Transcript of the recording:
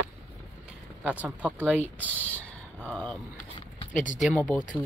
Got some puck lights. It's dimmable too,